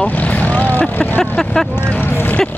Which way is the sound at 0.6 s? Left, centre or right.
Left.